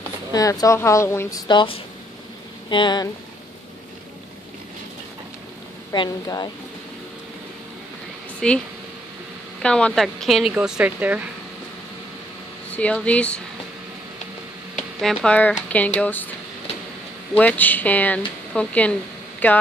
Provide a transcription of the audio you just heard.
Yeah, it's all Halloween stuff. And random guy. See? Kind of want that candy ghost right there. See all these? Vampire, candy ghost, witch, and pumpkin.